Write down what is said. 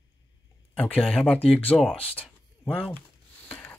Okay, how about the exhaust? Well,